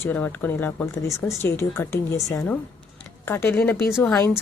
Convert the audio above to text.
చివర పట్టుకొని ఇలా కొలత తీసుకొని స్ట్రైట్గా కటింగ్ చేశాను. కట్ వెళ్ళిన పీసు హైన్స్.